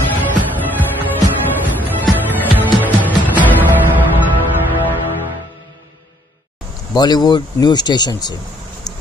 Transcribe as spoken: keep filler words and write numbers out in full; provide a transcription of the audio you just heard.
Bollywood news station से।